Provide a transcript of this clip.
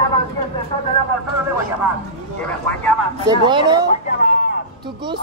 C'est bueno? ¿Tu gusto?